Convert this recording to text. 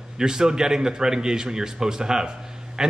You're still getting the thread engagement you're supposed to have. And